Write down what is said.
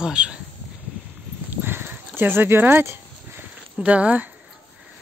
Тебя забирать? Да.